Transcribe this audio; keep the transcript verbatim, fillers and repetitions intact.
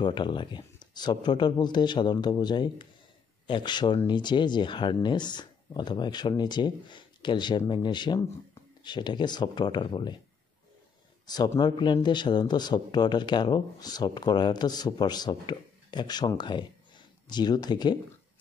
Water লাগে। Soft water বলতে সাধারণত বোঝায় একশোর নিচে যে হার্ডনেস অথবা একশোর নিচে ক্যালসিয়াম ম্যাগনেসিয়াম, সেটাকে সফট ওয়াটার বলে। সফটনার প্ল্যান্ট দিয়ে সাধারণত সফট ওয়াটারকে আরও সফট করা হয়, অর্থাৎ সুপার সফট, এক সংখ্যায় জিরো থেকে।